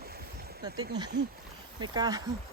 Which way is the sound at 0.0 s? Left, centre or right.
Right.